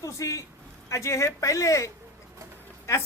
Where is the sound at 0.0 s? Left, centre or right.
Left.